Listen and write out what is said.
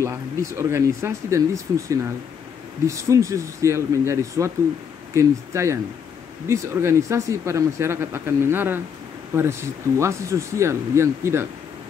Disorganisasi dan disfungsi sosial menjadi suatu keniscayaan. Disorganisasi pada masyarakat akan mengarah pada situasi sosial yang tidak